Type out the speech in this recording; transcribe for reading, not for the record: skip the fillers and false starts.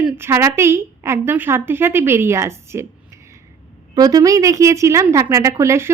ছাড়াতেই একদম সাথে সাথে বেরিয়ে আসছে। প্রথমেই দেখিয়েছিলাম ঢাকনাটা খোলার।